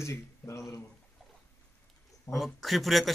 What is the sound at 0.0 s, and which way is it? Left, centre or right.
Speech, left.